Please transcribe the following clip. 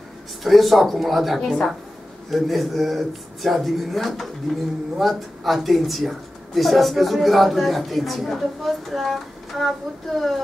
Stresul acumulat de acolo ți-a diminuat atenția. Deci ți-a scăzut gradul de atenție. Am avut.